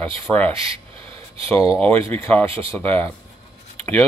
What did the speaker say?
as fresh. So always be cautious of that. The